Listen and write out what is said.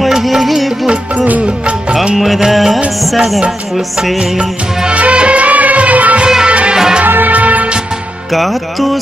पैबू तू हमरा सरफ से। का तू।